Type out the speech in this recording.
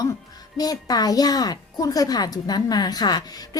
เมตตาญาติ คุณเคยผ่านจุดนั้นมาค่ะ